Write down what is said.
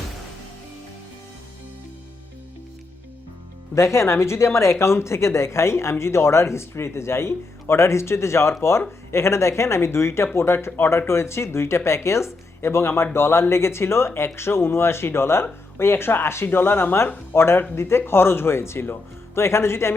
দেখেন, আমি যদি আমার অ্যাকাউন্ট থেকে দেখাই, আমি যদি অর্ডার হিস্ট্রিতে যাই, অর্ডার হিস্ট্রিতে যাওয়ার পর এখানে দেখেন আমি দুইটা প্রোডাক্ট অর্ডার করেছি, দুইটা প্যাকেজ, এবং আমার ডলার লেগেছিল $179। ওই $180 আমার অর্ডার দিতে খরচ হয়েছিল। তো এখানে যদি আমি